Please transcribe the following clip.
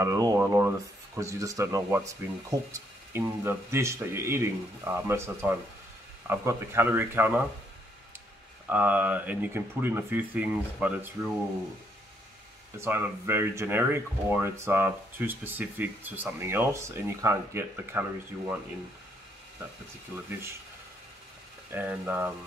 At all. A lot of the, because you just don't know what's been cooked in the dish that you're eating most of the time. I've got the calorie counter, and you can put in a few things, but it's either very generic or it's too specific to something else, and you can't get the calories you want in that particular dish. And